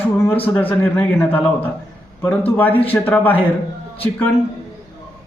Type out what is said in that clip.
पार्श्वभूमीवर सदरचा निर्णय घेण्यात आला होता. परंतु बाधित क्षेत्राबाहेर चिकन.